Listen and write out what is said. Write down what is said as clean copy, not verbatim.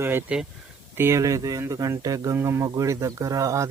అయితే తీయలేదు, ఎందుకంటే గంగమ్మ గుడి దగ్గర.